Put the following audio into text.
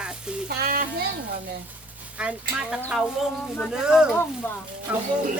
สิ ชาแห้งว่าแม่ อันมาแต่เขาวงอยู่เด้อ เขาวงบ่ เขาวง